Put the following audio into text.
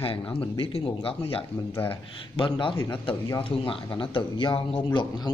Hàng nó, mình biết cái nguồn gốc nó vậy, mình về bên đó thì nó tự do thương mại và nó tự do ngôn luận hơn.